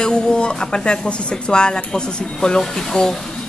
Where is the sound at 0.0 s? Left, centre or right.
Left.